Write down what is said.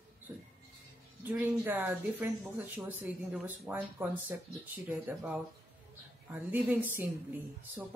So during the different books that she was reading, there was one concept that she read about living simply. So